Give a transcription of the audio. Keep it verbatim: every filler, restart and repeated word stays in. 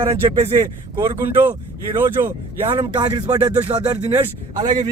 అని చెప్పేసి కోరుకుంటూ ఈ రోజు యానం కాంగ్రెస్ పార్టీ అధ్యక్షులు అద్దారి దినేష్ అలాగే.